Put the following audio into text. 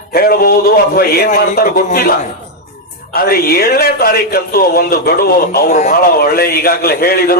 ಹೇಳಬಹುದು ಅಥವಾ ಏನ್ ಮಾಡ್ತಾರೋ ಗೊತ್ತಿಲ್ಲ. ಆದ್ರೆ 7ನೇ ತಾರೀಕಂತೂ ಒಂದು ಗಡುವು ಅವರು ಬಹಳ ಒಳ್ಳೆ ಈಗಾಗಲೇ ಹೇಳಿದರು.